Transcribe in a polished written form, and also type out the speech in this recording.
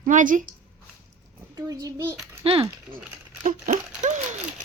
माझी? तुझी बी. हां.